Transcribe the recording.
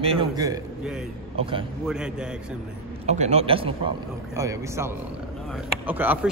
Me and him good. Yeah. Okay. You would have to ask him that. Okay, no, that's no problem. Okay. Oh yeah, we solid on that. All right. Okay, I appreciate.